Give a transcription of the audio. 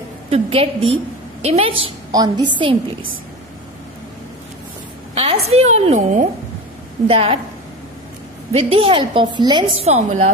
to get the image on the same place. As we all know that with the help of lens formula,